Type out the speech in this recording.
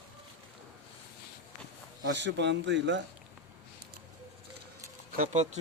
Aşı bandıyla kapatıyoruz.